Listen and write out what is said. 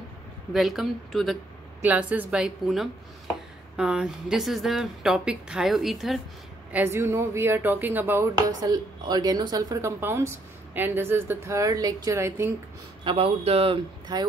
Welcome to the classes by Poonam. This is the topic thioether. As you know, we are talking about the organosulfur compounds, and this is the third lecture, I think, about the